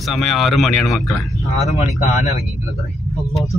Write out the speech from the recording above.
സമയം 6 മണിയാണ് മക്കളെ. 6 മണിക്ക് ആന ഇറങ്ങിയിട്ടുള്ളത്.